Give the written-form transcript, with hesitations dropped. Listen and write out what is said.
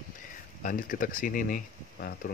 Lanjut kita ke sini nih. Nah, turun.